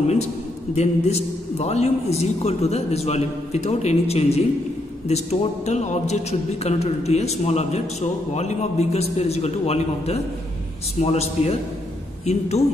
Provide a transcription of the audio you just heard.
Means then this volume is equal to this volume without any changing. This total object should be converted into a small object. So volume of bigger sphere is equal to volume of the smaller sphere into.